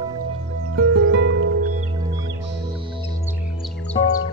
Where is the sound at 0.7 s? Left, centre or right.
Right.